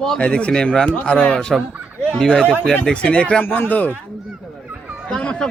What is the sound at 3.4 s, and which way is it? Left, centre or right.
Speech, left.